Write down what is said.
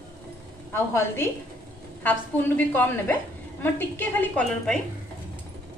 ଆଉ ହଳଦୀ ହାଫ୍ ସ୍ପୁନ୍ରୁ ବି କମ୍ ନେବେ, ଆମର ଟିକେ ଖାଲି କଲର୍ ପାଇଁ।